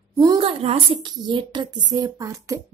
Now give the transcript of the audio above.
உங்க ராசிக்கு ஏற்ற திசையை பார்த்து.